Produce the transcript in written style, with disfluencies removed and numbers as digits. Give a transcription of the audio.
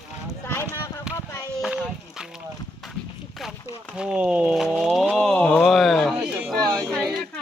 สายมาเขาก็ไป 12 ตัว โอ้ โอ้ย ใช่นะคะ